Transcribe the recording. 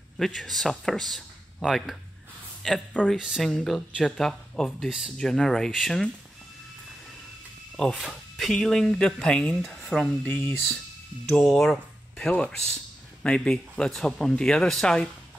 Which suffers like every single Jetta of this generation of peeling the paint from these door pillars. Maybe let's hop on the other side.